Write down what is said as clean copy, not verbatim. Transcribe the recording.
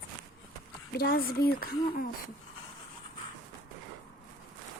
Biraz büyük ama olsun.